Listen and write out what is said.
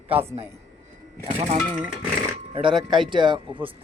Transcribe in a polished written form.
কাজ নাই। এখন আমি এটারে কাইটা উপস্থিত।